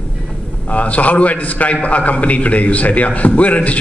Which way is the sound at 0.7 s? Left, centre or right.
Left.